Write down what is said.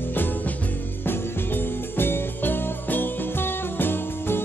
(no speech)